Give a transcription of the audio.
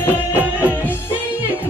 (no speech)